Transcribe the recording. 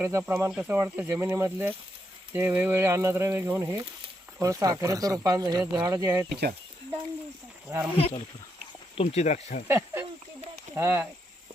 साखरेचं प्रमाण कसं वाढतं? जमिनीमधले ते वेगवेगळे अन्नद्रव्य घेऊन हे फळ साखरेचं रूपांतर, हे झाड जे आहे. विचार. 2 दिवसात. चालू करा. तुमची द्राक्ष. हा.